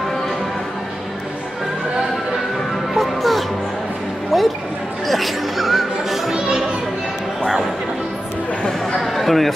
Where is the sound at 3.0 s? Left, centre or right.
Centre.